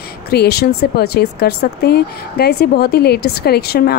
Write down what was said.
Creation से purchase कर सकते हैं। गाइस ये बहुत ही लेटेस्ट कलेक्शन में।